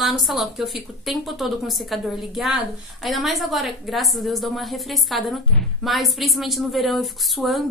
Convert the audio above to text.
Lá no salão, porque eu fico o tempo todo com o secador ligado, ainda mais agora, graças a Deus, dá uma refrescada no tempo. Mas principalmente no verão eu fico suando.